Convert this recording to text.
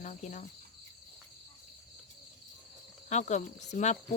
เนาะพี่น้อง เฮาก็สิมาป